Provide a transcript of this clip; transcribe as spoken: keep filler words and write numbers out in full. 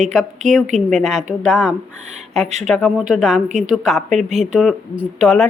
এই কাপ কেউ কিনবে না, এত দাম, একশো টাকা মতো দাম, কিন্তু কাপের ভেতর তলার।